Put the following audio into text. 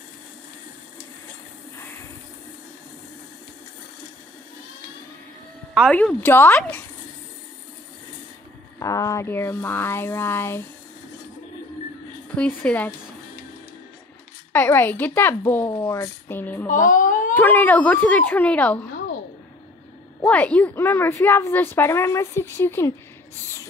Are you done? Oh dear my right. Please say that's. Alright, right, get that board thingy. Oh. Tornado, go to the tornado. No. What? You remember, if you have the Spider-Man mythics, you can.